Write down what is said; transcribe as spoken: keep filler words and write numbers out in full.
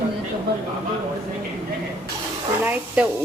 Light.